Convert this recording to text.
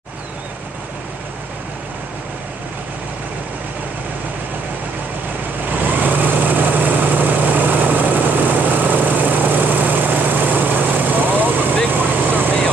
All the big ones are male.